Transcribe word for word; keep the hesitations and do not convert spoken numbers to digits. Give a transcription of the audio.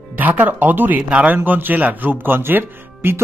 ঢাকার অদূরে নারায়ণগঞ্জ জেলার রূপগঞ্জের।